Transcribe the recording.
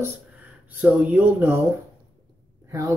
So you'll know how